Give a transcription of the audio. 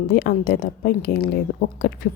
అంతే తప్ప ఇంకేం లేదు. ఒక్క.